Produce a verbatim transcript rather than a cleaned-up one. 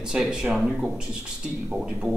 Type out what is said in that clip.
Etager og nygotisk stil, hvor de boede.